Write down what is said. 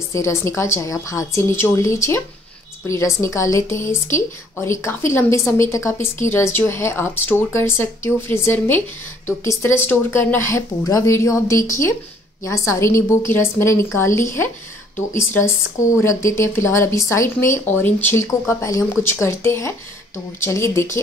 इससे रस निकाल, चाहे आप हाथ से निचोड़ लीजिए, पूरी रस निकाल लेते हैं इसकी। और ये काफ़ी लंबे समय तक आप इसकी रस जो है आप स्टोर कर सकते हो फ्रीज़र में। तो किस तरह स्टोर करना है पूरा वीडियो आप देखिए। यहाँ सारे नींबू की रस मैंने निकाल ली है, तो इस रस को रख देते हैं फ़िलहाल अभी साइड में, और इन छिलकों का पहले हम कुछ करते हैं। तो चलिए देखिए।